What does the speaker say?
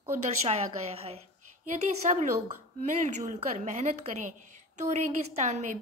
को दर्शाया गया है। यदि सब लोग मिलजुल कर मेहनत करें तो रेगिस्तान में।